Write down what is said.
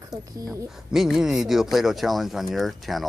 Cookie. Me and you need to do a Play-Doh challenge on your channel.